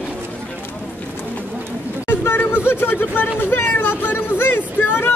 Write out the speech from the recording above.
Kızlarımızı, çocuklarımızı, evlatlarımızı istiyoruz.